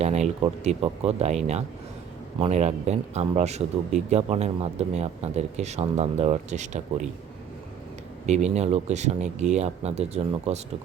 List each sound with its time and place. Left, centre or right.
0.0 s a man's voice: right
2.4 s a man's voice: right
8.3 s a man's voice: right